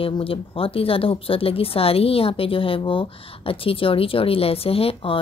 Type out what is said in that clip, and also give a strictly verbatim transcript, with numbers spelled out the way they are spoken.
मुझे बहुत ही ज़्यादा खूबसूरत लगी। सारी ही यहाँ पे जो है वो अच्छी चौड़ी चौड़ी लेसें हैं और।